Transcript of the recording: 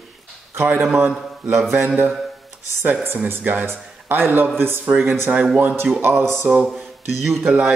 Cardamom, lavender, sexiness, guys. I love this fragrance and I want you also to utilize.